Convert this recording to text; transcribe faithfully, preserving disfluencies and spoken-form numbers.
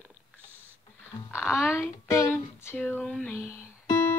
I think to me.